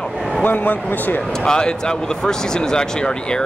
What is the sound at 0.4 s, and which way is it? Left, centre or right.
Speech, left.